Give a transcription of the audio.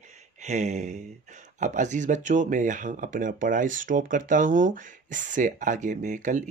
हैं। अब अजीज़ बच्चों, मैं यहाँ अपना पढ़ाई स्टॉप करता हूँ। इससे आगे मैं कल।